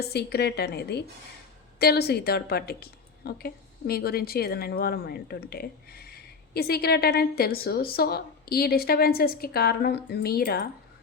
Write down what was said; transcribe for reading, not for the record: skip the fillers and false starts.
Secret అనేది తెలుసు ఈ థర్డ్ పార్టీకి. ఓకే, మీ గురించి ఏదైనా ఇన్వాల్వ్మెంట్ ఉంటే ఈ సీక్రెట్ అనేది తెలుసు. సో ఈ డిస్టర్బెన్సెస్కి కారణం మీరా?